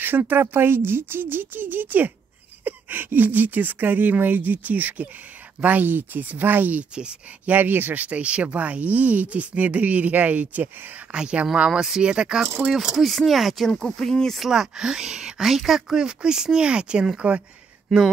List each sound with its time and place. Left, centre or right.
0.0 s speech: right
11.1 s speech: centre
12.7 s speech: centre
13.7 s speech: centre
14.4 s speech: centre
16.0 s speech: centre
17.9 s speech: centre